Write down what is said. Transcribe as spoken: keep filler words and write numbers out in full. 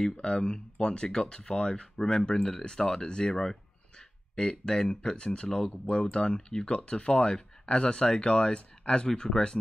Um, once it got to five, remembering that it started at zero, it then puts into log, well done, you've got to five. As I say guys, as we progress in